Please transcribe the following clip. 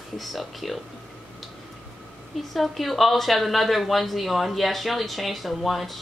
He's so cute. He's so cute. Oh, she has another onesie on. Yeah, she only changed them once.